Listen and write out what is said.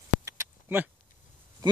Come here.